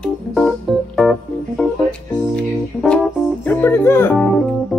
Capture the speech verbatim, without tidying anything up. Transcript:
They're pretty good.